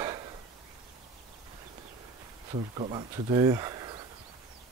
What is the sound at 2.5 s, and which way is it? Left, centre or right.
Speech, centre.